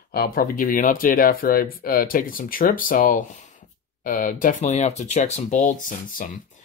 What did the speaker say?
I'll probably give you an update after I've taken some trips. I'll definitely have to check some bolts and some